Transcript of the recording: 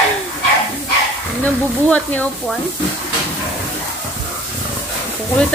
Nabubuhat niya upuan. Kukulit.